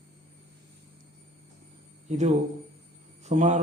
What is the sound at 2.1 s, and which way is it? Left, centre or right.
A man's voice, right.